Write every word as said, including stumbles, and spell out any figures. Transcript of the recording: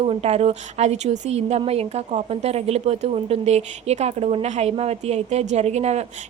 ఉంటారు. అది చూసి ఇందమ్మ ఇంకా కోపంతో రగిలిపోతూ ఉంటుంది. ఇక అక్కడ ఉన్న హైమావతి అయితే జరిగిన.